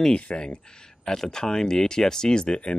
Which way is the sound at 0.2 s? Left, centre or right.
Left.